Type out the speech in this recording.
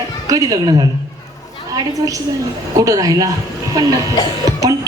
कधी लग्न झालं? 2.5 वर्ष झाली. कुठं राहिला? पंढरपूर. पण.